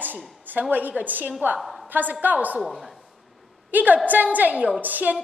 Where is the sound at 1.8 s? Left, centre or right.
Right.